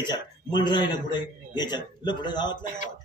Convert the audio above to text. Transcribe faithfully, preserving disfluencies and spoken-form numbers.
याच्यात मन राहिलं कुठे याच्यात लफडं गावातल्या गावात.